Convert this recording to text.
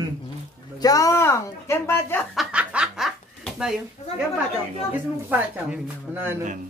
Chong! Ken pa, Chong? Tayo. Ken pa, Chong? Kiss mu pa, Chong. Ano, ano?